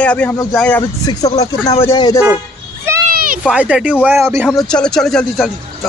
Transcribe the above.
अभी हम लोग जाए, अभी 6 o'clock कितना बजे है देखो, 5:30 हुआ है अभी हम लोग। चलो चलो जल्दी जल्दी।